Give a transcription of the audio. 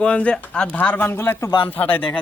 যে আর ধার বানগুলো একটু বান ফাটাই দেখা।